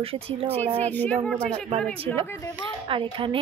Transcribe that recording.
বসেছিল, ওরা মৃদঙ্গ বাজাচ্ছিল। আর এখানে।